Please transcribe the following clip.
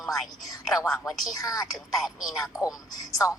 ใหม่ ระหว่างวันที่ 5 ถึง 8 มีนาคม